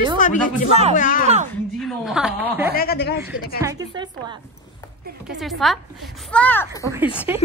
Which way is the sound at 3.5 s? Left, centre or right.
Centre.